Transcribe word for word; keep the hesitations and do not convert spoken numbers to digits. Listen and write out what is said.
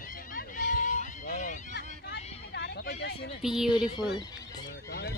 Beautiful.